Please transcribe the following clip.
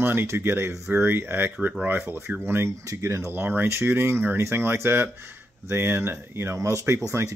Money to get a very accurate rifle. If you're wanting to get into long range shooting or anything like that, then, you know, most people think that